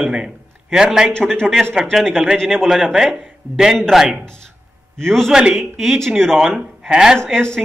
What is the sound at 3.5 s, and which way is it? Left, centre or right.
Speech, right.